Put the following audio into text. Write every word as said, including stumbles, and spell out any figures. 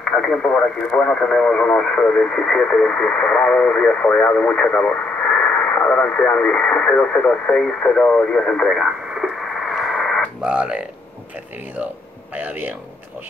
El tiempo por aquí es bueno, tendremos unos veintisiete, veintiocho grados, día soleado, mucha calor. Adelante, Andy, cero cero seis, cero diez entrega. Vale, recibido. Vaya bien, José.